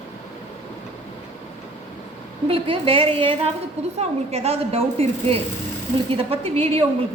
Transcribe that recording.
உங்களுக்கு வேறு ஏதாவது புதுசாக உங்களுக்கு ஏதாவது டவுட் இருக்குது, உங்களுக்கு இதை பற்றி வீடியோ உங்களுக்கு.